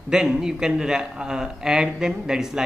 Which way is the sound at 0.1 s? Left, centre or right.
Centre.